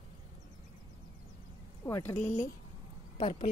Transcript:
Water lily, purple.